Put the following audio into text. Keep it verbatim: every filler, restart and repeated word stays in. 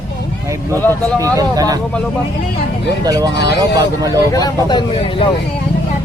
May Bluetooth speaker ka na. Bago malubat. Yun, dalawang araw bago malobat. Kailangan patayin mo yung ilaw.